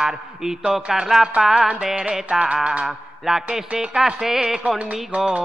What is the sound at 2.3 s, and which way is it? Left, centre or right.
Music, right.